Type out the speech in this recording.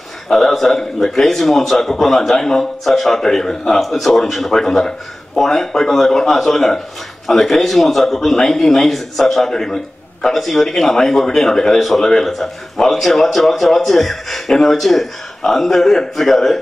அதாவது சார், இந்த கிரேசி மோகன் சார் குரூப்பில் நான் ஜாயின் பண்ண sir, short ready sir, ஒரு நிமிஷம் போயிட்டு வந்துடுறேன். போனேன், போயிட்டு வந்ததுக்கப்புறம் சொல்லுங்க, அந்த கிரேசி மோகன் சார் குரூப்பில் 1990 sir short ready பண்ணி கடைசி வரைக்கும் நான் மயங்கோவிட்டு என்னுடைய கதையை சொல்லவே இல்லை சார். வளைச்சு வளைச்சு வளைச்சு வளைச்சு என்னை வச்சு அந்த இடம் எடுத்திருக்காரு.